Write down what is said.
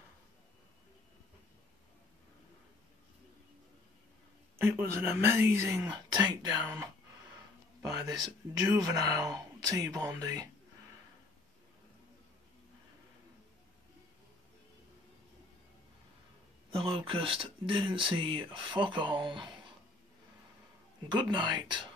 It was an amazing takedown by this juvenile T. Blondi. The locust didn't see fuck all. Good night.